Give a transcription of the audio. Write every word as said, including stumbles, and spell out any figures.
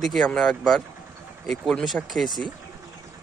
দিকে আমরা একবার এই কলমি শাক খেয়েছি।